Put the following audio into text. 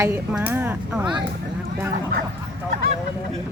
มาเอารับได้